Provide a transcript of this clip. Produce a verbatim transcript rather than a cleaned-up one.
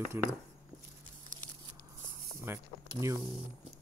Dulu. Next new.